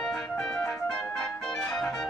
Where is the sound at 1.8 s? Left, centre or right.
Centre.